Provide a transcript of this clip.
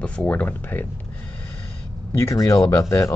before and don't have to pay it. You can read all about that.